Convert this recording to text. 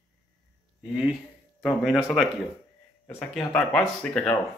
E também nessa daqui, ó. Essa aqui já tá quase seca já, ó.